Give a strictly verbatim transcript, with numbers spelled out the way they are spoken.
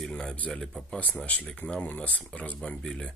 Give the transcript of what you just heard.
Сильно взяли Попасную, шли к нам, у нас разбомбили.